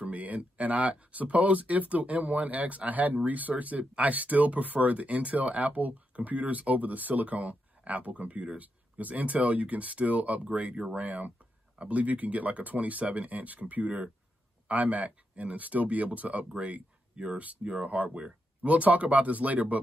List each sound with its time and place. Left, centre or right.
0.0 s speech: right